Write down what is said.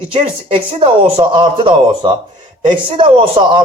İçerisi eksi de olsa artı da olsa, eksi de olsa.